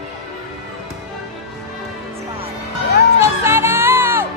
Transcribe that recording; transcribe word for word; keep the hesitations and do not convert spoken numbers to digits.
Let's go, Sato!